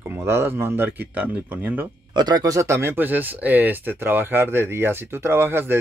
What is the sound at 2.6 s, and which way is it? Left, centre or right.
A man's voice, right.